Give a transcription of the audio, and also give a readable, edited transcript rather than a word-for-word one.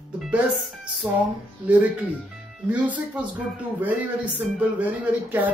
The best song lyrically. Music was good too, very, very simple, very, very catchy.